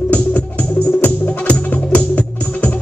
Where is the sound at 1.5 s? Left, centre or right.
Left.